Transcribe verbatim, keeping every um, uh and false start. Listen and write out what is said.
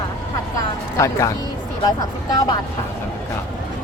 ถาดกลาง ถาดกลาง จะอยู่ที่ สี่ร้อยสามสิบเก้า บาทค่ะ สามสิบเก้า